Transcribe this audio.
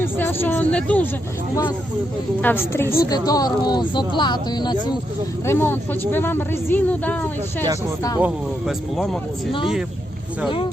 Що не дуже у вас Австрійська. буде дорого з оплатою на цю ремонт, хоч би вам резину дали, ще щось Дякувати там. Богу, без поломок, цілі. Все. Ну.